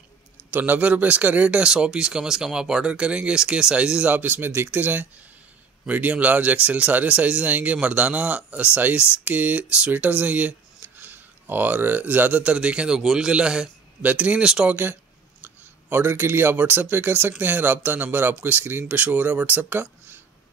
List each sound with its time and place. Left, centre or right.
0.5 s speech: right
15.4 s a sound: right
16.2 s speech: right